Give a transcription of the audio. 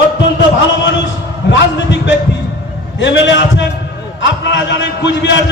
অত্যন্ত ভালো মানুষ, রাজনৈতিক ব্যক্তি, এমএলএ আছেন। আপনারা জানেন কুচবিহার।